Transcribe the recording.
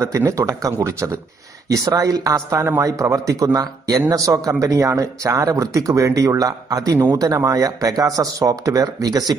തുടക്കം കുറിച്ചത്. ഇസ്രായേൽ ആസ്ഥാനമായി പ്രവർത്തിക്കുന്ന NSO കമ്പനിയാണ് ചാരവൃത്തിക്കു വേണ്ടിയുള്ള അതിനൂതനമായ പെഗാസസ് സോഫ്റ്റ്വെയർ വികസിപ്പിച്ചത്.